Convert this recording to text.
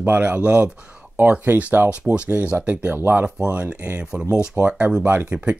About it. I love arcade style sports games. I think they're a lot of fun, and for the most part, everybody can pick